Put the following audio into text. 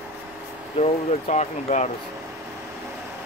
They're over there talking about us.